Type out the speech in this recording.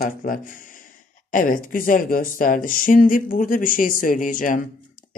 Kartlar. Evet, güzel gösterdi. Şimdi burada bir şey söyleyeceğim.